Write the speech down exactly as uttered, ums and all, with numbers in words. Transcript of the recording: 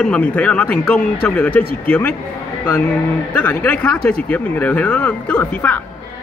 Mà mình thấy là nó thành công trong việc là chơi chỉ kiếm ấy. Còn tất cả những cái deck khác chơi chỉ kiếm mình đều thấy nó rất là, rất là phí phạm.